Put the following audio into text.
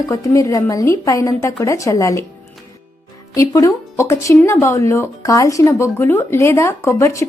కొత్తిమీర రెమ్మల్ని పైనంతా కూడా చల్లాలి. ఇప్పుడు ఒక చిన్న బౌల్లో కాల్చిన బొగ్గులు లేదా కొబ్బరి.